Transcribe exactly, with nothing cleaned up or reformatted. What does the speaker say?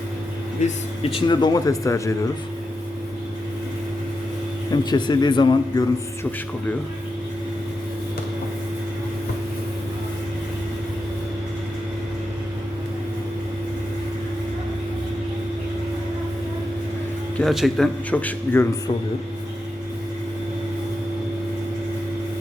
Biz içinde domates tercih ediyoruz. Hem kesildiği zaman görüntüsü çok şık oluyor. Gerçekten çok şık bir görüntüsü oluyor.